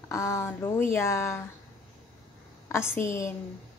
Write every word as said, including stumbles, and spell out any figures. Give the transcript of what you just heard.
uh, luya, asin.